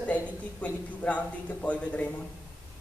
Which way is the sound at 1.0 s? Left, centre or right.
Centre.